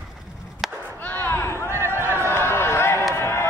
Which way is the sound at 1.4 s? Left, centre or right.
Left.